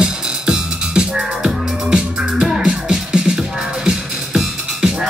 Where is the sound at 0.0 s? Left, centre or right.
Centre.